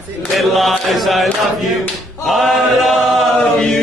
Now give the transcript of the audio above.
Little eyes, I love you, I love you.